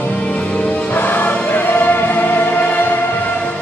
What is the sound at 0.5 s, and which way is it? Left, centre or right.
Music, left.